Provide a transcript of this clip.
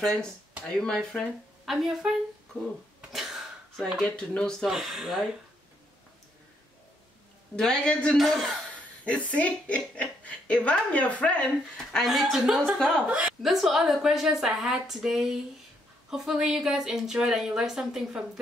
Friends, are you my friend? I'm your friend. Cool. So I get to know stuff, right? Do I get to know? You see? If I'm your friend, I need to know stuff. Those were all the questions I had today. Hopefully you guys enjoyed and you learned something from